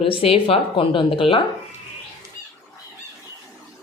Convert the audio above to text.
சேஃபாக கொண்டு வந்துக்கலாம்.